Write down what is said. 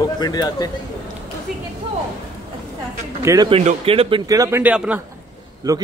लोग पिंड जाते हैं। केड़े पिंड, केड़ा पिंड है अपना? लोकी।